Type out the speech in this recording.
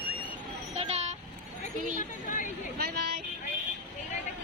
Tata, bye bye.